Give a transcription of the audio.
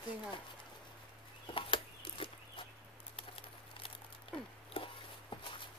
Thing up.